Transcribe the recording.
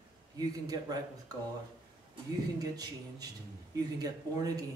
You can get right with God. You can get changed. You can get born again.